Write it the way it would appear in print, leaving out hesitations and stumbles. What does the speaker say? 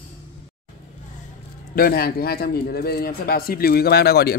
Đơn hàng từ 200.000 đến bên em sẽ bao ship, lưu ý các bác đã gọi điện.